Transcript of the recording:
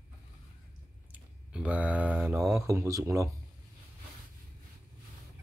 Và nó không có rụng lông.